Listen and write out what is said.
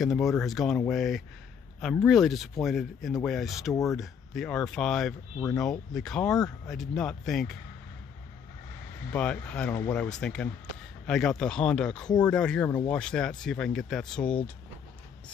And the motor has gone away. I'm really disappointed in the way I stored the R5 Renault Le Car. I did not think, but I don't know what I was thinking. I got the Honda Accord out here. I'm going to wash that, see if I can get that sold.